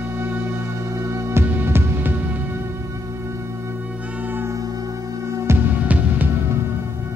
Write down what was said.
(no speech)